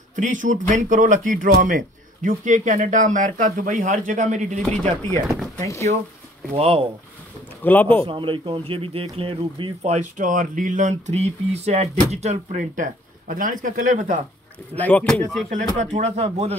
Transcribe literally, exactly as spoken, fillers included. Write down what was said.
Free suit win करो lucky draw में। UK, Canada, America, Dubai, हर जगह मेरी डिलीवरी जाती है। Thank you. Wow. गुलाबो। अस्सलाम वालेकुम। ये भी देख लें, Ruby five star linen three piece है, डिजिटल प्रिंट है। अदनान, इसका कलर बता। लाइट की वजह से कलर का थोड़ा सा बहुत।